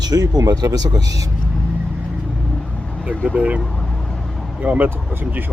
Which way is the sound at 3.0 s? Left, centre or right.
Right.